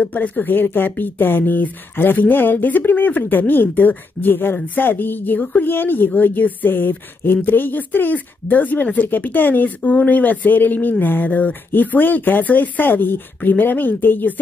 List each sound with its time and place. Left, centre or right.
0.0 s speech: left